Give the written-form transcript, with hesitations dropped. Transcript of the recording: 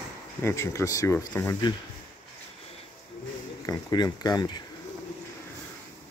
Очень красивый автомобиль. Конкурент Camry.